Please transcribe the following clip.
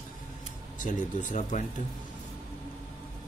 चलिए दूसरा पॉइंट।